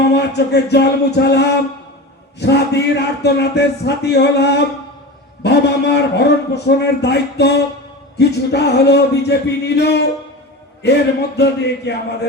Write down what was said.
আমার চোখের জল মুছালাম, সাথীর আর্তনাদের সাথী হলাম, বাবা মার ভরণ পোষণের দায়িত্ব কিছুটা হলো বিজেপি নিল। এর মধ্য দিয়ে কি আমাদের